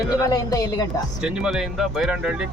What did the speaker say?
ಚೆಂಜಿಮಲೆಯಿಂದ ಎಲ್ಲಿ ಗಂಟ? ಚೆಂಜಿಮಲೆಯಿಂದ ಬೈರಂಡಹಳ್ಳಿ.